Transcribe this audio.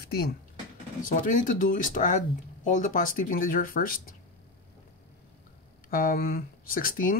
15. So what we need to do is to add all the positive integer first. 16.